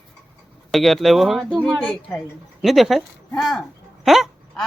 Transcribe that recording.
એટલે એવો હોય? નહીં દેખાય. નહીં દેખાય? હા. હે?